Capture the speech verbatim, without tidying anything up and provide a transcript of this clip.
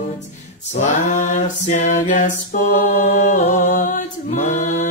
Славься, Господь.